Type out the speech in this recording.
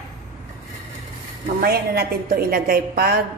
Mamaya na natin to ilagay pag